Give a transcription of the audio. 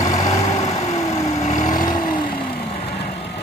(no speech)